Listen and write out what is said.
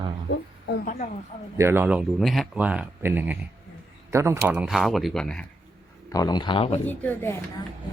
อุ๊ยองค์พระนอนเข้าไป เดี๋ยวเราลองดูไหมฮะว่าเป็นยังไง ต้องถอดรองเท้าก่อนดีกว่านะฮะ ถอดรองเท้าก่อน เมื่อกี้เจอแดดนะ